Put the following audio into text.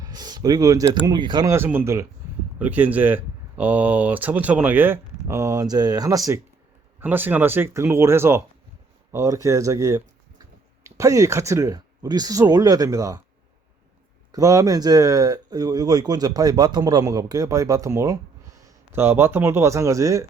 그리고 이제 등록이 가능하신 분들 이렇게 이제 차분차분하게 이제 하나씩 하나씩 하나씩 등록을 해서 이렇게 저기 파이의 가치를 우리 스스로 올려야 됩니다. 그 다음에 이제 이거 있고 이제 파이 마터몰 한번 가볼게요. 파이 마터몰. 자, 마터몰도 마찬가지.